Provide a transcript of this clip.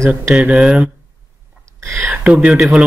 Two beautiful.